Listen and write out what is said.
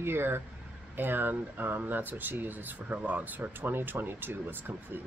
Year, and that's what she uses for her logs. Her 2022 was completely